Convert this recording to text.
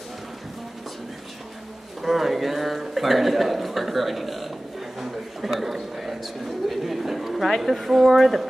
Oh my god. Party dog. Party dog. Right before the